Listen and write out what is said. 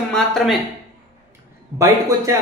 మాత్రమే. బయటకు వచ్చే.